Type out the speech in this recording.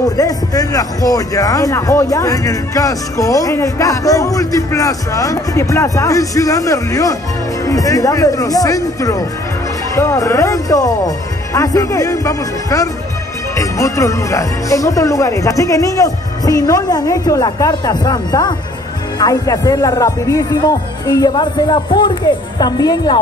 Lourdes. En La Joya. En La Joya. En el Casco. En el Casco. En Multiplaza. Multiplaza. En Ciudad Merliot. Y Ciudad en Metrocentro. Correcto. Así que también vamos a estar en otros lugares. En otros lugares. Así que, niños, si no le han hecho la carta santa, hay que hacerla rapidísimo y llevársela, porque también la